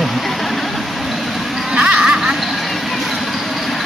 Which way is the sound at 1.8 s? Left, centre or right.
Right.